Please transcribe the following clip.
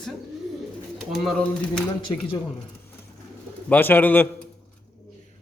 Onlar onun dibinden çekecek onu. Başarılı.